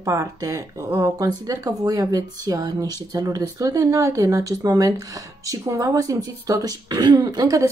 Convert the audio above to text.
Departe. Consider că voi aveți niște țeluri destul de înalte în acest moment și cumva vă simțiți totuși încă.